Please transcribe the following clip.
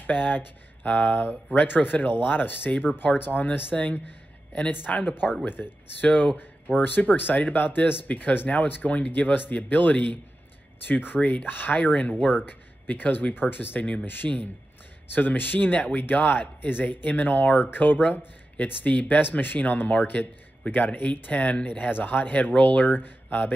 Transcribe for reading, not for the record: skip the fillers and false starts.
Back, retrofitted a lot of Saburr parts on this thing, and it's time to part with it. So we're super excited about this because now it's going to give us the ability to create higher end work because we purchased a new machine. So the machine that we got is a M&R Cobra. It's the best machine on the market. We got an 810. It has a hot head roller.